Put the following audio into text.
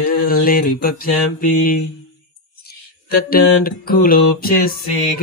အလင်းတွေပတ်ဖြန်းပြီး တက်တန်တစ်ခုလိုဖြစ်စေ။